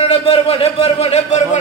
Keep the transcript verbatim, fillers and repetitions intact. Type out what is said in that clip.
డెబ్బై రూపాయలు, డెబ్బై రూపాయలు, డెబ్బై రూపాయలు.